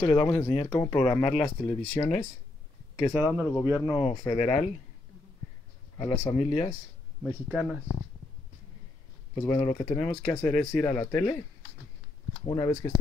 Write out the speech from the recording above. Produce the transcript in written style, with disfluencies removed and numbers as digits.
Les vamos a enseñar cómo programar las televisiones que está dando el gobierno federal a las familias mexicanas. Pues bueno, lo que tenemos que hacer es ir a la tele. Una vez que está